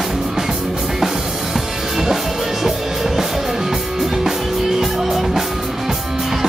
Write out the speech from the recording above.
Always.